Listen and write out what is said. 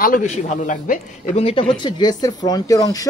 আরো বেশি ভালো লাগবে। এবং এটা হচ্ছে ড্রেসের ফ্রন্টের অংশ।